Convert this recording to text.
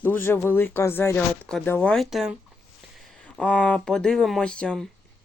Дуже велика зарядка. Давайте подивимося.